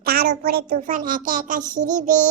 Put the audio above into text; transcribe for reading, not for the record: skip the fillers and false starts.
তার উপরে তুফান একা একা সিঁড়ি বেয়ে।